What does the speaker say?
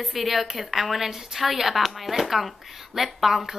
This video because I wanted to tell you about my lip balm.